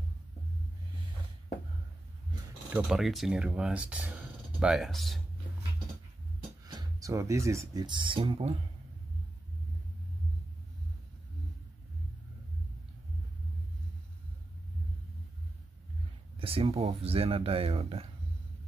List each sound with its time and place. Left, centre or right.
2.7 s speech: centre
6.6 s speech: centre
16.3 s speech: right